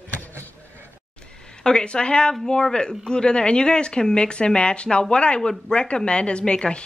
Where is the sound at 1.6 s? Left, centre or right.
Left.